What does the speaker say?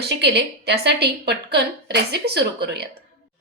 कसे केले त्यासाठी पटकन रेसिपी सुरू करूयात.